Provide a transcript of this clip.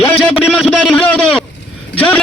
याविषयी पाठीमागे सुद्धा म्हणालो होतो. जर.